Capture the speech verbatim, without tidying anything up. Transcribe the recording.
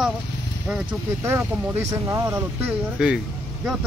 En el chuquiteo, como dicen ahora los tigres. Sí. Yo